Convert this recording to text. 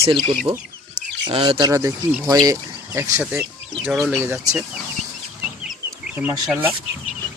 Sell করব। তারা দেখুন ভয়ে একসাথে জড়ো লেগে যাচ্ছে। মাশাআল্লাহ।